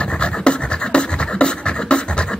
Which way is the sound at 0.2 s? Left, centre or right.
Left.